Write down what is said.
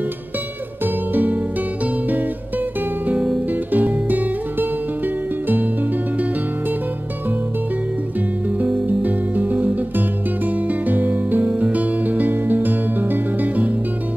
(no speech)